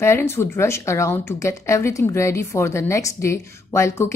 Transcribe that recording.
Parents would rush around to get everything ready for the next day while cooking.